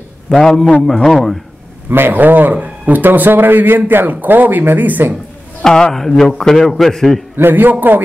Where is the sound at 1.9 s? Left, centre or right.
Right.